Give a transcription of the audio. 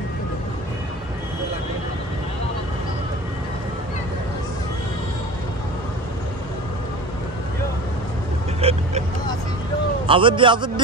Asé di, asé di.